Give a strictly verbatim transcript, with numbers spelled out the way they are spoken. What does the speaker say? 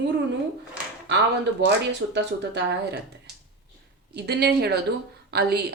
ಮೂರೂ ಆ ಒಂದು ಬಾಡಿಯ ಸುತ್ತ ಸುತ್ತಾ ಇರತ್ತೆ. ಇದನ್ನೇ ಹೇಳೋದು ಅಲ್ಲಿ.